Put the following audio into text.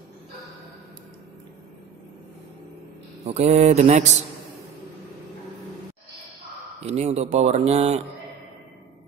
Oke, the next. Ini untuk powernya.